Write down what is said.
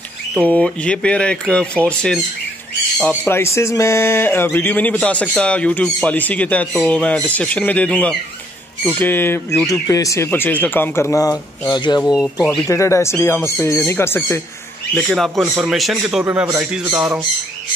तो ये पेयर है एक for sale. Prices मैं वीडियो में नहीं बता सकता यूट्यूब पॉलिसी के तहत, तो मैं डिस्क्रिप्शन में दे दूंगा, क्योंकि यूट्यूब पे सेल परचेज़ का काम करना जो है वो प्रोहिबिटेड है, इसलिए हम उस पर ये नहीं कर सकते। लेकिन आपको इन्फॉर्मेशन के तौर पे मैं वैरायटीज़ बता रहा हूँ।